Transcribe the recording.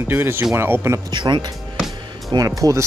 Do it is you want to open up the trunk. You want to pull this